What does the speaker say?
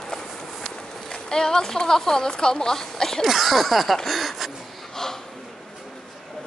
Jeg er redd for å være foran et kamera.